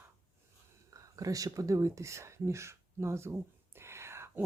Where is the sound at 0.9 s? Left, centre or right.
Right.